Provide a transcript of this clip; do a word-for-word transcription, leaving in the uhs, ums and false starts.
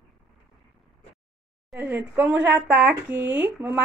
Gente, como já tá aqui, meu